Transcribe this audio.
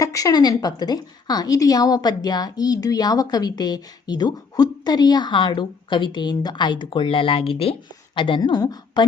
ತಕ್ಷಣ ನೆನಪಾಗ್ತದೆ, ಹಾಂ, ಇದು ಯಾವ ಪದ್ಯ, ಇದು ಯಾವ ಕವಿತೆ, ಇದು ಹುತ್ತರಿಯ ಹಾಡು ಕವಿತೆ ಎಂದು ಆಯ್ದುಕೊಳ್ಳಲಾಗಿದೆ. ಅದನ್ನು.